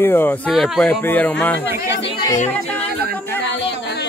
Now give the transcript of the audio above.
Sí, después pidieron más. Sí.